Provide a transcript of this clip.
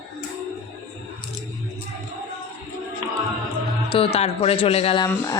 তো তারপরে চলে গেলাম।